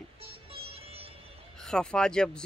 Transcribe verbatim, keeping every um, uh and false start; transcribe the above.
खफा जब।